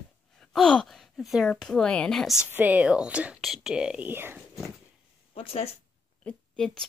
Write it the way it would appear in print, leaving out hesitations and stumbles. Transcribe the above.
Oh, their plan has failed today. What's this? It's